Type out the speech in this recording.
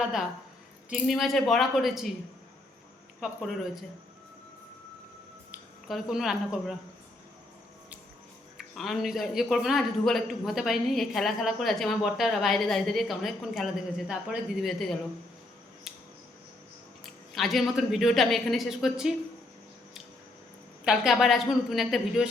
আলাদা। চিংড়ি মাছের বড়া করেছি, সব পড়ে রয়েছে। কারণ কোনো রান্না করবো না, আর ইয়ে করবো না। আজ দুবেলা একটু ঘুমাতে পারিনি, এই খেলা খেলা করে আছে। আমার বরটা বাইরে দাঁড়িয়ে দাঁড়িয়ে অনেকক্ষণ খেলা দেখেছে, তারপরে দিদি বেরোতে গেল। আজকের মতন ভিডিওটা আমি এখানে শেষ করছি। কালকে আবার আসবো নতুন একটা ভিডিও।